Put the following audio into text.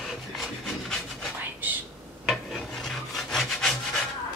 Which.